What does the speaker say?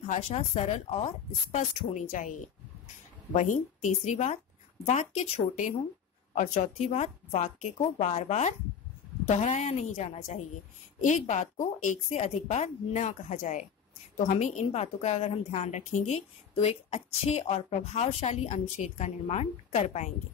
भाषा सरल और स्पष्ट होनी चाहिए। वहीं तीसरी बात, वाक्य छोटे हों। और चौथी बात, वाक्य को बार बार दोहराया नहीं जाना चाहिए, एक बात को एक से अधिक बार न कहा जाए। तो हमें इन बातों का अगर हम ध्यान रखेंगे तो एक अच्छे और प्रभावशाली अनुच्छेद का निर्माण कर पाएंगे।